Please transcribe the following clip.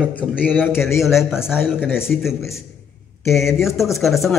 Como digo yo, que digo la vez pasada, es lo que necesito, pues, que Dios toque su corazón.